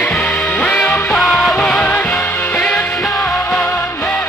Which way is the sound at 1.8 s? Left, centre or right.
Left.